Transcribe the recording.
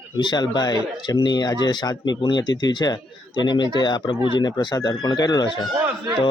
વિશાલભાઈ, જેમની આજે સાતમી પુણ્યતિથિ છે, તે નિમિત્તે આ પ્રભુજીને પ્રસાદ અર્પણ કરેલો છે. તો.